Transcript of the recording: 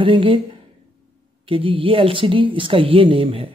करेंगे कि जी ये LCD इसका ये नेम है।